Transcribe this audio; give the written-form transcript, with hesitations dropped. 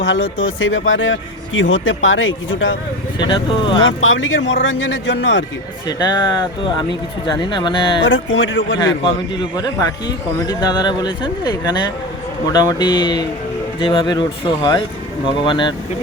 ভালো, তো সেই ব্যাপারে কি হতে পারে কিছুটা? সেটা তো পাবলিকের মনোরঞ্জনের জন্য আর কি। সেটা তো আমি কিছু জানি না, মানে ওটা কমিটির উপর নির্ভর। হ্যাঁ, কমিটির উপরে। বাকি কমিটির দাদারা বলেছেন যে এখানে মোটামুটি যেভাবে রোড শো হয় ভগবানের।